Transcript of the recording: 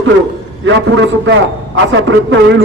यापुढे सुद्धा असा प्रयत्न होईल.